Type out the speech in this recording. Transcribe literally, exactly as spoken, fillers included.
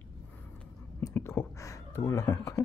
또, 또 올라갈 거야?